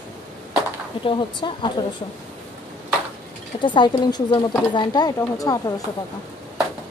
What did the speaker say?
এটা হচ্ছে 1800। এটা সাইকেলিং শুজের মতো ডিজাইনটা, এটা হচ্ছে 1800 টাকা।